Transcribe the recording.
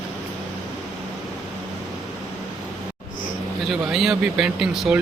જો ભાઈ, અહીંયા બી પેન્ટિંગ સોલ્ડ.